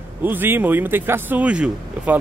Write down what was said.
Os ímãs, o ímã tem que ficar sujo. Eu falo,